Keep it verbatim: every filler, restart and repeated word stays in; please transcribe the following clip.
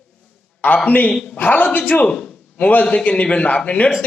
আপনি ভালো কিছু মোবাইল থেকে নেবেন না, আপনি নেট।